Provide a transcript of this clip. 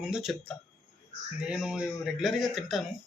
ఉందో చెప్తా. నేను రెగ్యులర్గా తింటాను.